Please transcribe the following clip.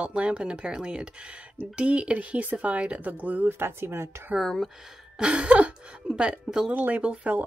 Lamp, and apparently it de-adhesified the glue, if that's even a term. But the little label fell